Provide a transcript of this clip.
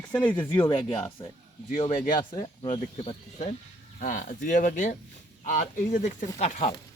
দেখছেন এই যে জিও ব্যাগে আছে, জিও ব্যাগে আছে, আপনারা দেখতে পাচ্ছেন। হ্যাঁ, জিও ব্যাগে। আর এই যে দেখছেন কাঁঠাল।